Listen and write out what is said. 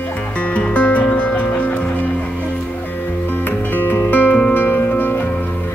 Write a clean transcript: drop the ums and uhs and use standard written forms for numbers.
(no speech)